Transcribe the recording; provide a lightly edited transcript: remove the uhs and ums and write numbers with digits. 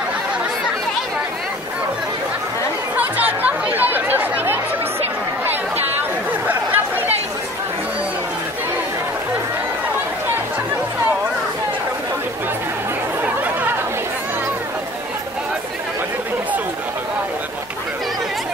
Hold on, lovely ladies, we need to reciprocate now. Lovely ladies. I did leave you sword at home. I thought that might be fair.